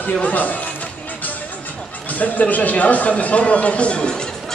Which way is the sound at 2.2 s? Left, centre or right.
Left.